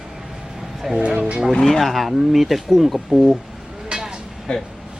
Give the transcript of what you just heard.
โอ้โห วันนี้อาหารมีแต่กุ้งกับปู